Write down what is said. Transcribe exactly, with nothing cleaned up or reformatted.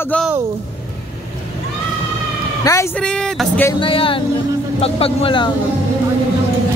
Go! Nice read! Last game na yan. Pagpag mo lang.